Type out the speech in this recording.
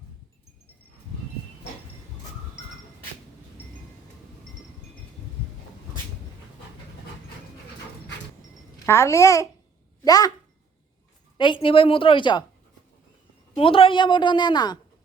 ഹാർലിയേ, ഡാ, ഡേയ്, നീ പോയി മൂത്രം ഒഴിച്ചോ? മൂത്രം ഒഴിക്കാൻ പോയിട്ട് വന്നേന്നാ?